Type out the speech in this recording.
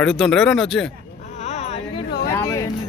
అడుగుతుండ్రు ఎవరన్నా వచ్చి?